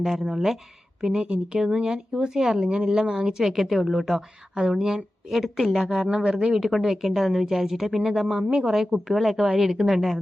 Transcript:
ഉണ്ടായിരുന്നുള്ളേ. പിന്നെ എനിക്കതൊന്നും ഞാൻ യൂസ് ചെയ്യാറില്ല, ഞാൻ എല്ലാം വാങ്ങിച്ച് വെക്കത്തേ ഉള്ളൂ കേട്ടോ. അതുകൊണ്ട് ഞാൻ എടുത്തില്ല, കാരണം വെറുതെ വീട്ടിൽ കൊണ്ട് വെക്കേണ്ടതെന്ന് വിചാരിച്ചിട്ട്. പിന്നെ ഇതാ മമ്മി കുറേ കുപ്പികളൊക്കെ വാരി എടുക്കുന്നുണ്ടായിരുന്നു.